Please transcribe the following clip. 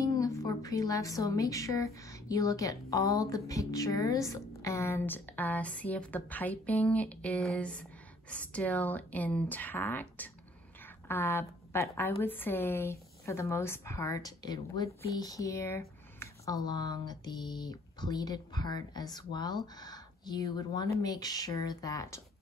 For Preleft, so make sure you look at all the pictures and see if the piping is still intact. But I would say for the most part it would be here along the pleated part as well. You would want to make sure that